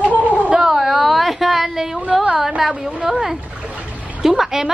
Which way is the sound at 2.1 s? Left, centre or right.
Centre.